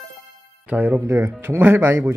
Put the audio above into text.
자, 여러분들 정말 많이 보셨.